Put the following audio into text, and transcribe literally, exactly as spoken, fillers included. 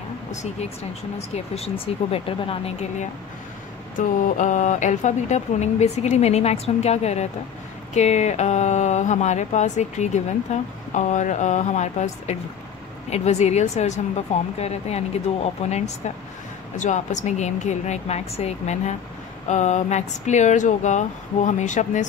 उसी की एक्सटेंशन, उसकी एफिशिएंसी को बेटर बनाने के लिए। तो alpha beta pruning basically mini maximum क्या कर रहा था कि uh, हमारे पास एक ट्री गिवन था और uh, हमारे पास एडवर्सेरियल सर्च हम परफॉर्म कर रहे थे, यानी कि दो ओपोनेंट्स थे जो आपस में गेम खेल रहे हैं, एक मैक्स है, एक मिन है। मैक्स प्लेयर जो होगा वो हमेशा अपने।